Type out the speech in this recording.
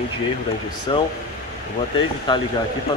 De erro da injeção. Eu vou até evitar ligar aqui para